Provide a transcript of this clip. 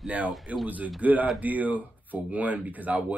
Now, it was a good idea for one, because I was